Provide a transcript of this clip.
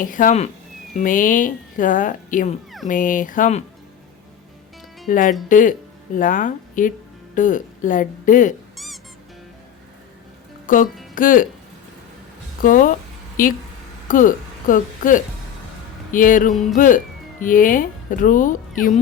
மேகம், மே க இம் மேகம். லட்டு, ல இட்டு லட்டு. கொக்கு, கோ இக்கு கொக்கு. எறும்பு, ஏ ரு இம்.